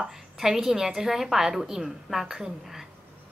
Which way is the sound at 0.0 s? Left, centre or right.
Centre.